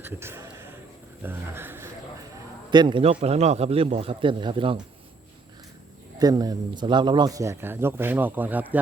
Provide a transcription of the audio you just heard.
เต้นก็ยกไปข้างนอกครับลืมบอกครับเต้นครับพี่น้อง เต้นสำหรับรับรองแขกอะยกไปข้างนอกก่อนครับ